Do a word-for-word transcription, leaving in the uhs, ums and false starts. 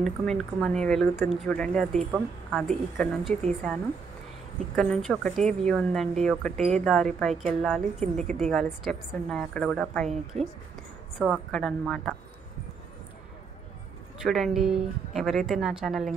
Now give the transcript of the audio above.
మినుకు మినుకుమని వెలుగుతుంది చూడండి ఆ దీపం, అది ఇక్కడ నుంచి తీశాను. ఇక్కడ నుంచి ఒకటే వ్యూ ఉందండి, ఒకటే దారి పైకి వెళ్ళాలి, కిందికి దిగాలి, స్టెప్స్ ఉన్నాయి అక్కడ కూడా పైకి. సో అక్కడ అన్నమాట. చూడండి, ఎవరైతే నా ఛానల్.